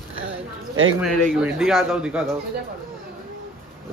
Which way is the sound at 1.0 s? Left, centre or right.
Centre.